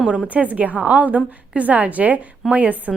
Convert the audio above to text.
Hamurumu tezgaha aldım. Güzelce mayasını